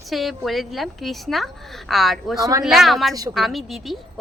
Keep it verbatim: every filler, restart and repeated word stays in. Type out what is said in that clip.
সে বলে দিলাম কৃষ্ণা, আর ও শুক্লা, আমার নাম হচ্ছে শুক্লা। আমার আমি দিদি।